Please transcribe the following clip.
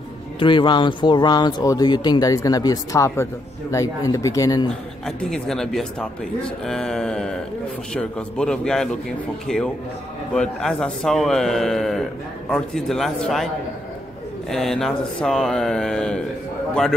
3 rounds, 4 rounds, or do you think that it's gonna be a stop like in the beginning? I think it's gonna be a stoppage for sure, because both of guys looking for KO. But as I saw Ortiz the last fight, and as I saw Wilder.